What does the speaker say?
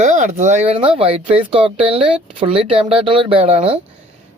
അടുത്തതായി വരുന്ന white face കോക്ടെയിലിന്റെ fully termed ആയിട്ടുള്ള ഒരു ബേഡാണ്.